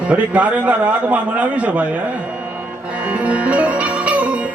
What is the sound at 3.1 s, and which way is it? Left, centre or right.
Music, right.